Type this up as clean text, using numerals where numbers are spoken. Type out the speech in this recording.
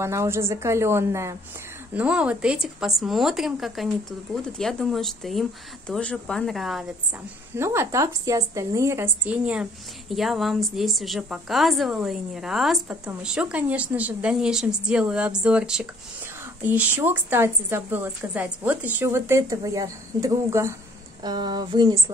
Она уже закаленная. Ну, а вот этих посмотрим, как они тут будут. Я думаю, что им тоже понравится. Ну, а так все остальные растения я вам здесь уже показывала и не раз. Потом еще, конечно же, в дальнейшем сделаю обзорчик. Еще, кстати, забыла сказать, вот еще вот этого я друга вынесла.